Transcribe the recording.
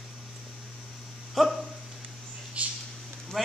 Hup.